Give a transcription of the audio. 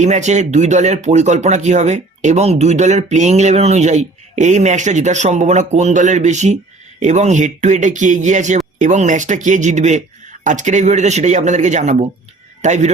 এই ম্যাচে দুই দলের পরিকল্পনা কী হবে এবং দুই দলের প্লেয়িং ইলেভেন অনুযায়ী এই ম্যাচটা জেতার সম্ভাবনা কোন দলের বেশি এবং হেড টু হেডে কে এগিয়ে আছে এবং ম্যাচটা কে জিতবে, আজকের এই ভিডিওতে সেটাই আপনাদেরকে জানাবো। তাই ভিডিও।